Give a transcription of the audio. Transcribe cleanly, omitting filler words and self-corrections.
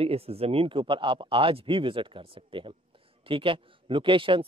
इस ज़मीन के ऊपर आप आज भी विज़िट कर सकते हैं, ठीक है। लोकेशन।